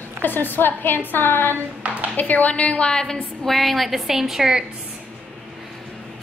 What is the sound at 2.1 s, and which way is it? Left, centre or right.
Speech, left.